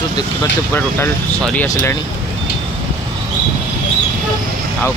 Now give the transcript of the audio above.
ଦେଖିପାରୁଥିବେ, ପୁରା ଟୋଟାଲ୍ ସରି ଆସିଲାଣି। ଆଉ।